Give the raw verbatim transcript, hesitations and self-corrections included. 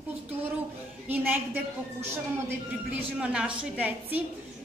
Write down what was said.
Kulturu i negde pokušavamo da je približimo našoj deci.